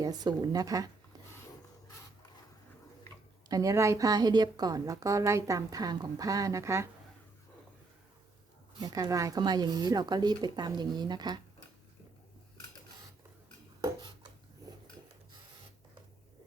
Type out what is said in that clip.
ยศูนย์นะคะ อันนี้ไล่ผ้าให้เรียบก่อนแล้วก็ไล่ตามทางของผ้านะคะ นะคะลายเข้ามาอย่างนี้เราก็รีบไปตามอย่างนี้นะคะ